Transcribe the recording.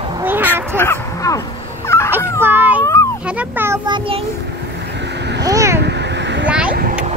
We have to subscribe, hit the bell button, and like.